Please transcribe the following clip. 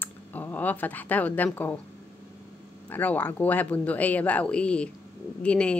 فتحتها قدامكم اهو، روعه، جواها بندقية بقى وإيه جنان.